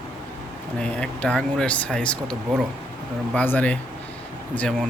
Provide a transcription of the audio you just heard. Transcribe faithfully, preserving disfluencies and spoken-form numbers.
মানে একটা আঙুরের সাইজ কত বড়। আপনার বাজারে যেমন।